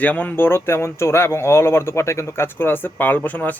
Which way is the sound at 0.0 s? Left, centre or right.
Centre.